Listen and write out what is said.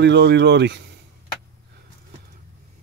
Lordy, lordy.